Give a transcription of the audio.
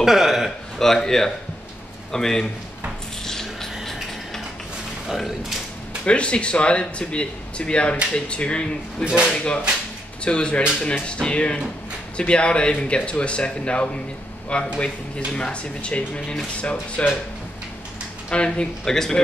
Like, yeah. I mean, I don't really. We're just excited to be able to keep touring. We've already got tours ready for next year, and to be able to even get to a second album, we think is a massive achievement in itself. So I don't think I guess we